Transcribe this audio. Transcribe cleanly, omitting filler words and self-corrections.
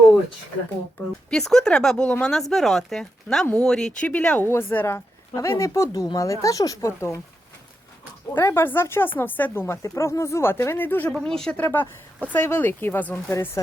Очка. Попел. Піску треба було назбирати на морі чи біля озера. А ви не подумали. Та що ж потім? Треба ж завчасно все думати, прогнозувати. Ви не дуже, бо мені ще треба оцей великий вазон пересадити.